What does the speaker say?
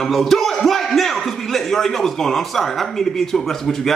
Below. Do it right now, because we lit. You already know what's going on. I'm sorry. I didn't mean to be too aggressive with you guys.